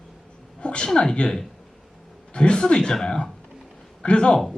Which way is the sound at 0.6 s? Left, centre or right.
Left.